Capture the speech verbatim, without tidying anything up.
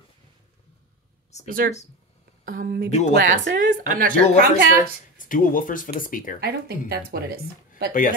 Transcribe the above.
Those are um, maybe Dual glasses? Woofers. I'm not sure. Dual Compact. For, it's dual woofers for the speaker. I don't think that's what it is. But, but yes.